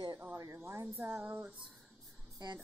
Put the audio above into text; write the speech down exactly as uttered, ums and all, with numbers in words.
Get a lot of your lines out. And